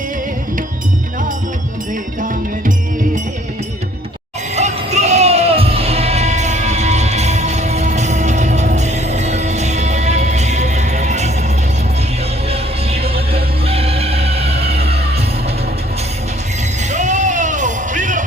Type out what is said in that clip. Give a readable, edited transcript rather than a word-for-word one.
नाम तुझे चांगले.